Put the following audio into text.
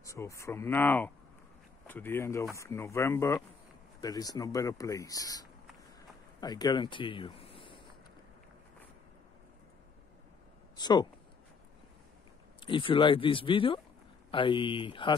So from now to the end of November, there is no better place, I guarantee you. So, if you like this video, I ask